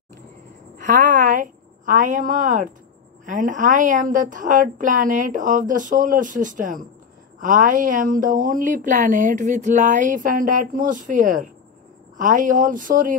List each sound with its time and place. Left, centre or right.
0.7 s a woman's voice: right